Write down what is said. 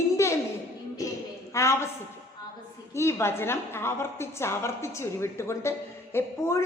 നിന്റെ മേൽ ആവസിക്കും. ഈ വചനം ആവർത്തിച്ച് ആവർത്തിച്ച് ഉരുവിട്ടുകൊണ്ട് എപ്പോഴും.